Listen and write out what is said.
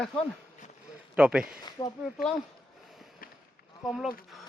এখন টপে টপে উঠলাম। কমলক।